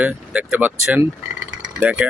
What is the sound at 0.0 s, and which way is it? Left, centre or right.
Speech, right.